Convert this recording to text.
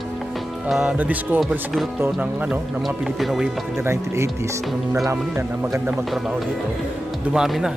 Na-discover siguro to ng mga Pilipino way back in the 1980s nung nalaman nila na maganda magtrabaho dito. Dumami na.